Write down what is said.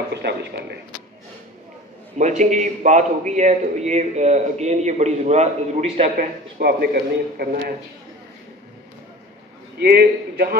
को इस्टेब्लिश कर लें। मल्चिंग की बात हो गई है, तो ये अगेन ये बड़ी ज़रूरी स्टेप है, इसको आपने करना है। ये जहाँ।